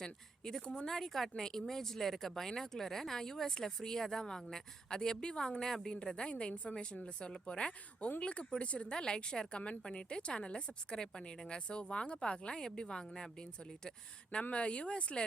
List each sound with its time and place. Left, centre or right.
0.0 s a woman's voice: centre
14.5 s a woman's voice: left